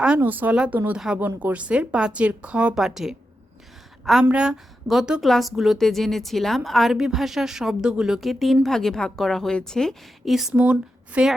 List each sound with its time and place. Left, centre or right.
0.2 s speech: right
0.9 s speech: centre
1.2 s speech: right
2.7 s a woman's voice: centre
10.6 s speech: centre